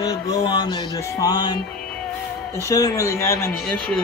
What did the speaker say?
Should go on there just fine. It shouldn't really have any issues.